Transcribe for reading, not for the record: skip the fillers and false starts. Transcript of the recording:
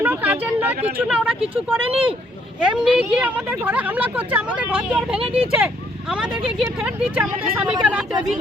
কোনো কাজের না, কিছু না, ওরা কিছু করেনি, এমনি গিয়ে আমাদের ঘরে হামলা করছে, আমাদের ঘর দুয়ার ভেঙে দিয়েছে, আমাদেরকে গিয়ে ফের দিচ্ছে, আমাদের স্বামীকে রাতে।